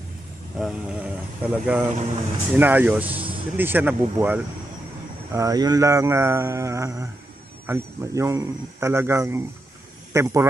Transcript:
Talagang inayos, hindi siya nabubuwal. Yun lang, yung talagang temporary.